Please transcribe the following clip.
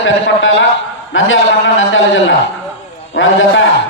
పెదకొట్టాల, నంద్యాల మండలం, నంద్యాల జిల్లా. వారి జత.